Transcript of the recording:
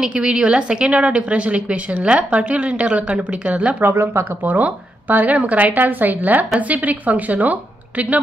இன்னைக்கு வீடியோவில் second order differential ஈக்குவேஷனில் பர்டிகுலர் இன்டெக்ரல் கண்டுபிடிக்கிறதுல ப்ராப்ளம் பார்க்க போகிறோம். பாருங்கள், நமக்கு ரைட் ஹேண்ட் சைடில் அல்ஜிப்ரிக் ஃபங்க்ஷனும்.